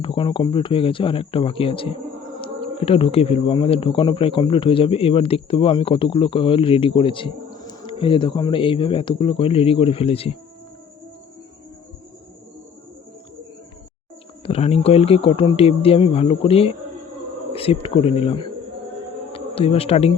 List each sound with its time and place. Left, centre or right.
0.0 s speech: centre
14.4 s speech: left